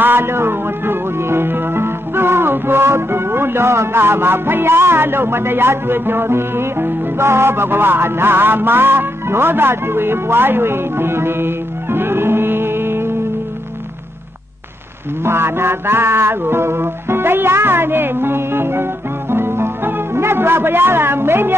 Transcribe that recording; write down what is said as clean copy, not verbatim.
လုံးသူရင်သူကိုသူလောကမှာဖယားလို့မတရားကြွကြော်သည်သောဘဂဝါအနာမဒေါသကြွေပွား၍နေနေမာနသားကိုတရားနဲ့ညီမြတ်စွာဘုရားကမင်း။